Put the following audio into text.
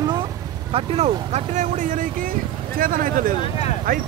కట్టినవి కూడా ఇయ్యనీకి చేతనైతే లేదు. అవి.